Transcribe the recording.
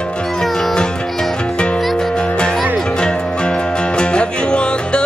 Have you wondered?